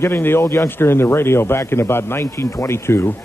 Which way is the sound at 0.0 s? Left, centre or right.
Left.